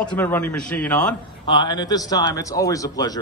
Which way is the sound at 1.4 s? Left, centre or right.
Centre.